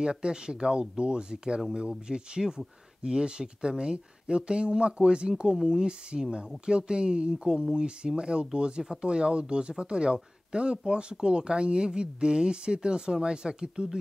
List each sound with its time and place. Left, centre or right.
0.0 s speech: right